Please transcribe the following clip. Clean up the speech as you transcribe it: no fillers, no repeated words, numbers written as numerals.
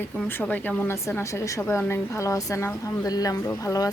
আলাইকুম, সবাই কেমন আছেন? আশা করি সবাই অনেক ভালো আছেন। আলহামদুলিল্লাহ আমরাও ভালো আছি।